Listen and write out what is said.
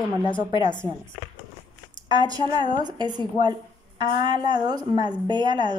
Las operaciones. H a la 2 es igual a A a la 2 más B a la 2.